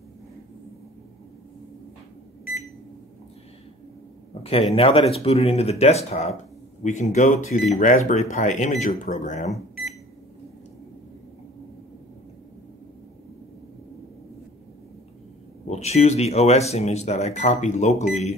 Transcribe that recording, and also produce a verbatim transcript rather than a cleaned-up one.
Okay, now that it's booted into the desktop, we can go to the Raspberry Pi Imager program. We'll choose the O S image that I copied locally.